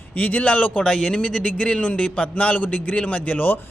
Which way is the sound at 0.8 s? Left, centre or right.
Left.